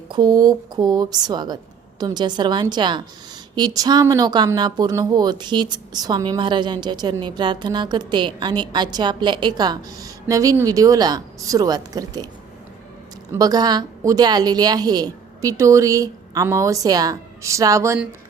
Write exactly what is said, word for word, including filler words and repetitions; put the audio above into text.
खूप खूप स्वागत. तुमच्या सर्वांच्या इच्छा मनोकामना पूर्ण होत हीच स्वामी महाराजांच्या चरणी प्रार्थना करते आणि आजच्या आपल्या एका नवीन व्हिडिओला सुरुवात करते. बघा, उद्या आलेली आहे पिठोरी अमावस्या, श्रावण.